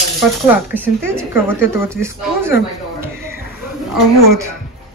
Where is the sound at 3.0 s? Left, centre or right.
Centre.